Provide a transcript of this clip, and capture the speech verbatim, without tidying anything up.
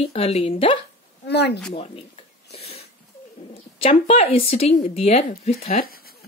Early in the Morning. Morning. Champa is sitting there with her.